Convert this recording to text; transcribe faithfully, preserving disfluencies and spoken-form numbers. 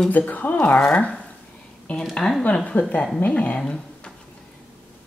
The car, and I'm gonna put that man.